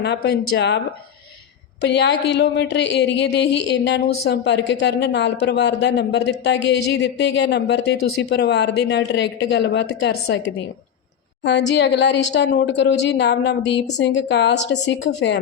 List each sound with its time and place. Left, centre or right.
0.0 s a woman's voice: left
1.8 s a woman's voice: left
11.4 s a woman's voice: left